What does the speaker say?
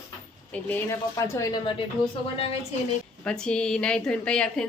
એટલે એના પપ્પા જો એના માટે ઢોસો બનાવે છે ને પછી નાહી ધોઈને તૈયાર થઈને.